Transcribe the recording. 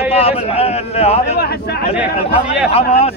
هذا الحماس.